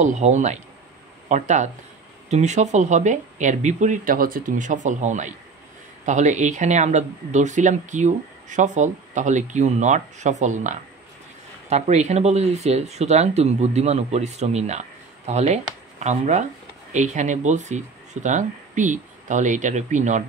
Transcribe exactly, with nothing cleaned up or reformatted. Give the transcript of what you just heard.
হও নাই, অর্থাৎ তুমি সফল হবে, এর বিপরীতটা হচ্ছে তুমি সফল হও নাই। তাহলে এইখানে আমরা ধরছিলাম কিউ সফল, তাহলে কিউ not সফল না। তারপর এখানে বলে দিয়েছে সুতরাং তুমি বুদ্ধিমান ও পরিশ্রমী না, তাহলে আমরা এইখানে বলছি সুতরাং পি, তাহলে এটার পি not.